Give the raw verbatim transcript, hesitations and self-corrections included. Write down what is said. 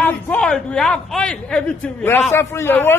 Have gold, we have oil, everything we, We are have. Suffering here.